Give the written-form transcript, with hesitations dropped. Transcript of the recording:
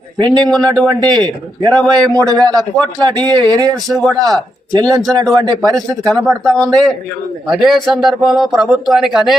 Pending ఉన్నటువంటి 23,000 కోట్ల DA arrears కూడా చెల్లించినటువంటి పరిస్థితి కనబడతా ఉంది. అదే సందర్భంలో ప్రభుత్వానికి అనేక